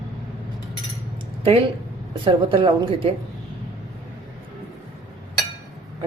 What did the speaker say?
तेल सर्वत्र लावून घेते.